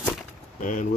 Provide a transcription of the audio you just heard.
And